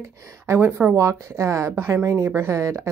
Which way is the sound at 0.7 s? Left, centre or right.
Right.